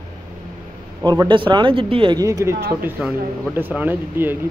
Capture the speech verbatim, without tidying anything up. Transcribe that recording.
اور وڈے سرانے جڈی ہیگی، کیہڑی چھوٹی سرانی ہے، وڈے سرانے جڈی ہیگی۔